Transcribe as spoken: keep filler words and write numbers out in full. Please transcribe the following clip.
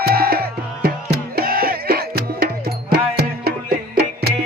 Ae boleh.